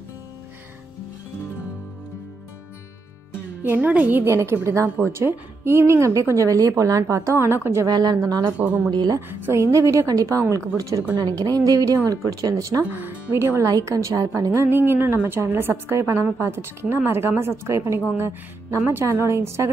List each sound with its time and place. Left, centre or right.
3.6 s speech: right
4.3 s a woman's voice: right
7.8 s a woman's voice: right
8.2 s speech: right
8.5 s speech: right
9.3 s a woman's voice: right
11.1 s a woman's voice: right
11.6 s speech: right
12.8 s speech: right
13.3 s a woman's voice: right
13.7 s a woman's voice: right
14.6 s a woman's voice: right